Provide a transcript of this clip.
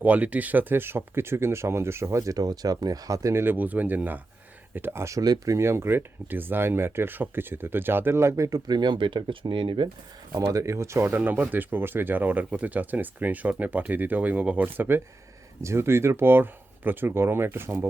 কোয়ালিটির সাথে সব কিছু কিন্তু সামঞ্জস্য হয়, যেটা হচ্ছে আপনি হাতে নিলে বুঝবেন যে না, এটা আসলে premium grade, design, material সব কিছুতে। তো যাদের লাগবে একটু প্রিমিয়াম বেটার কিছু নিয়ে নেবেন। আমাদের এ হচ্ছে অর্ডার নাম্বার। দেশ প্রবাস থেকে যারা অর্ডার করতে চাচ্ছেন স্ক্রিনশট নিয়ে পাঠিয়ে দিতে হবে ইমো বা হোয়াটসঅ্যাপে। যেহেতু ঈদের পর প্রচুর গরমে একটা সম্ভব।